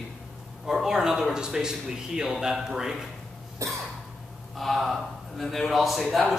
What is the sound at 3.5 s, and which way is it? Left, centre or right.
Cough, right.